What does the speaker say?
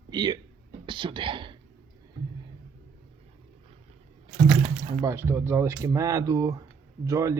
І сюди. Бачите, от залишки меду, бджолі.